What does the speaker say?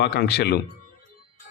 శుభాకాంక్షలు.